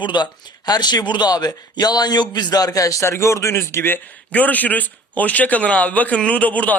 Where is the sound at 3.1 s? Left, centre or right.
Left.